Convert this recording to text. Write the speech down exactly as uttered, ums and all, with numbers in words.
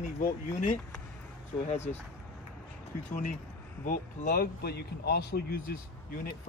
Volt unit, so it has a two twenty volt plug, but you can also use this unit for